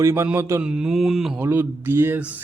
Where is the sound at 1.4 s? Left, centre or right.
Right.